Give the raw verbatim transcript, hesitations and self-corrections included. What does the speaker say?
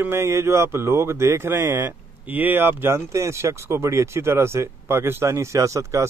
में ये जो आप लोग देख रहे हैं, ये आप जानते हैं इस शख्स को बड़ी अच्छी तरह से, पाकिस्तानी सियासत का।